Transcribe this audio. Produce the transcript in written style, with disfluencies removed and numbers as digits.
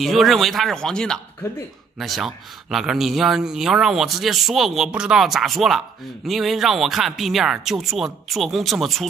你就认为它是黄金的？肯定。那行，老哥，你要让我直接说，我不知道咋说了。因为让我看币面就做工这么粗。